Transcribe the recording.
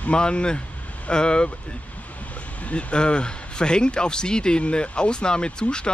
Man verhängt auf sie den Ausnahmezustand.